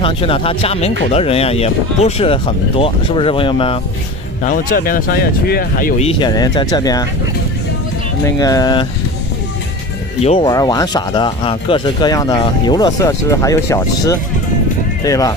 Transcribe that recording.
上去呢，他家门口的人呀也不是很多，是不是朋友们？然后这边的商业区还有一些人在这边那个游玩玩耍的啊，各式各样的游乐设施，还有小吃，对吧？